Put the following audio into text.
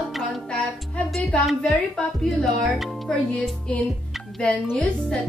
Contact have become very popular for use in venues such